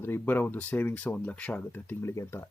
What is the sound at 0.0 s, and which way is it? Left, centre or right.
Speech, left.